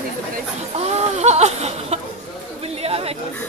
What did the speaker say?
Блядь.